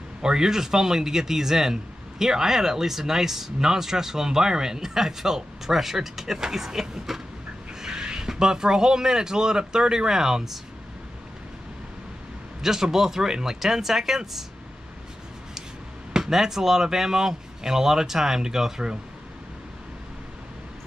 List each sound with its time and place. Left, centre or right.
0.2 s speech: centre
12.6 s speech: centre
16.1 s speech: centre